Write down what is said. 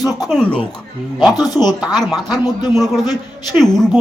বিচক্ষণ লোক, অথচ তার মাথার মধ্যে মনে করো যে সেই।